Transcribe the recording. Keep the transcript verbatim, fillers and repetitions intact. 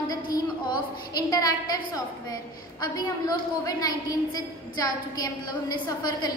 The theme of interactive software. अभी हम लोग कोविड नाइन्टीन से जा चुके हैं, मतलब हमने सफ़र कर।